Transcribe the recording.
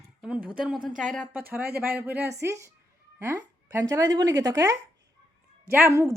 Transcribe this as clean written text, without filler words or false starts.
এমন ভূতের মতন চায়ের হাত পা ছড়ায় যে বাইরে পড়ে আসিস। হ্যাঁ, ফ্যান চালাই দিব নাকি তোকে? যা মুখ।